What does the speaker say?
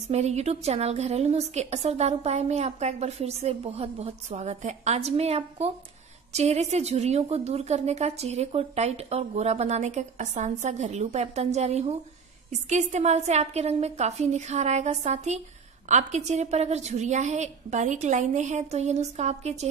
मेरे YouTube channel घरेलू नुस्खे असरदार उपाय में आपका एक बार फिर से बहुत बहुत स्वागत है। आज मैं आपको चेहरे से झुर्रियों को दूर करने का, चेहरे को टाइट और गोरा बनाने का एक आसान सा घरेलू उपाय बताने जा रही हूँ। इसके इस्तेमाल से आपके रंग में काफी निखार आएगा। साथ ही आपके चेहरे पर अगर झुर्रियां है, बारीक लाइनें हैं, तो ये नुस्खा आपके चेहरे